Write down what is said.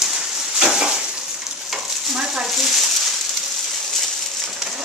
My party.